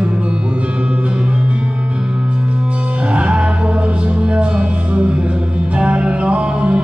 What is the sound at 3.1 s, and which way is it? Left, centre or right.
Music, right.